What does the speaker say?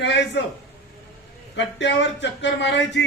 खेळायचं, कट्ट्यावर चक्कर मारायची.